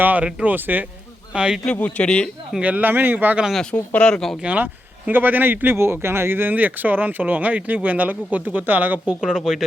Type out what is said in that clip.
Red rose, idli பூச்செடி, இங்கே எல்லாமே நீங்கள் பார்க்கலாங்க. சூப்பராக இருக்கும். ஓகேங்களா? இங்கே பார்த்தீங்கன்னா இட்லி பூ. ஓகேங்களா? இது வந்து எக்ஸோரான்னு சொல்லுவாங்க. இட்லி பூ எந்த அளவுக்கு கொத்து கொத்து அழகாக பூக்களோட போயிட்டு.